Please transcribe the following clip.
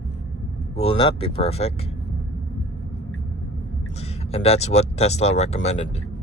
Will not be perfect. And that's what Tesla recommended.